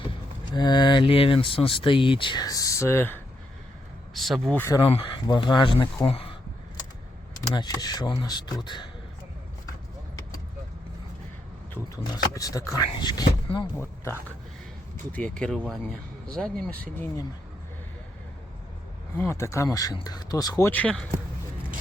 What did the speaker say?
Левінсон стоїть з сабвуфером в багажнику. Значить, що у нас тут? Тут у нас підстаканнички. Ну, от так. Тут є керування задніми сидіннями. О, така машинка. Хто схоче,